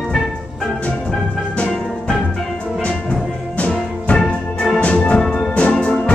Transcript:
(no speech)